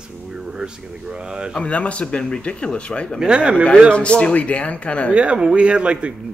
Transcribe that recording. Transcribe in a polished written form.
We were rehearsing in the garage. I mean, that must have been ridiculous, right? I mean, Yeah, I mean, guy was in Steely Dan kind of. Yeah, well, we had like the